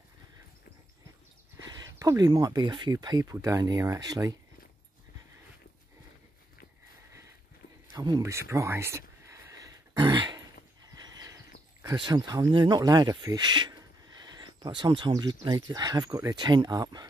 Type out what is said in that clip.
Probably might be a few people down here actually. I wouldn't be surprised. Because sometimes they're not allowed to fish, but sometimes they have got their tent up.